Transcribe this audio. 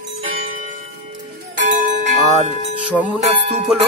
আর স্বয়ম্ভুনাথ স্তূপ হলো।